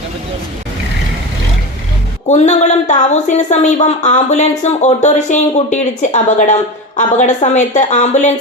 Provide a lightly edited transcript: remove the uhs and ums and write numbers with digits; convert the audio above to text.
കുന്നംകുളം താവൂസിന് സമീപം ആംബുലൻസും ഓട്ടോറിക്ഷയും കൂട്ടിയിടിച്ച് അപകടം. അപകട സമയത്ത് ആംബുലൻസ്.